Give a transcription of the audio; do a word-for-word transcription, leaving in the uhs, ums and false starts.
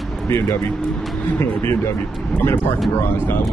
B M W. B M W. I'm in a parking garage now.